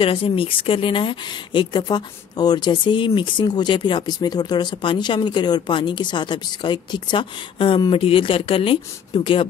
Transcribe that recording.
तरह से मिक्स कर लेना है एक दफ़ा। और जैसे ही मिक्सिंग हो जाए फिर आप इसमें थोड़ा थोड़ा सा पानी शामिल करें और पानी के साथ आप इसका एक थिक सा मटेरियल तैयार कर लें, क्योंकि अब।